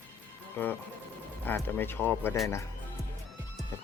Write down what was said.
ก็ อาจจะไม่ชอบก็ได้นะ